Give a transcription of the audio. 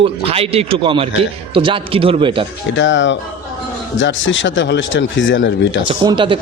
Height একটু কম আর কি। তো জাত কি ধরবো এটার? এটা জার্সির সাথে হলস্টেইন ফ্রিজিয়ানের বিট আছে। আচ্ছা, কোনটাতে?